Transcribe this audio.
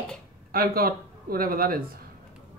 I've got whatever that is.